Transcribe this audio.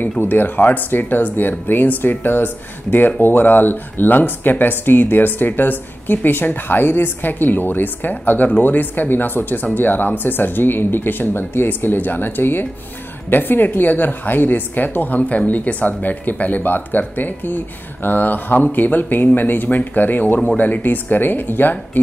To their heart status, their brain status, their overall lungs capacity, their status कि patient high risk है कि low risk है। अगर low risk है, बिना सोचे समझे आराम से सर्जरी इंडिकेशन बनती है, इसके लिए जाना चाहिए। डेफिनेटली अगर हाई रिस्क है तो हम फैमिली के साथ बैठ के पहले बात करते हैं कि हम केवल पेन मैनेजमेंट करें और मोडेलिटीज़ करें या।